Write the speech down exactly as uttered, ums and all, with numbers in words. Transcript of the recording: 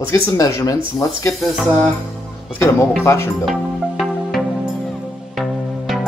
Let's get some measurements and let's get this, uh, let's get a mobile classroom built.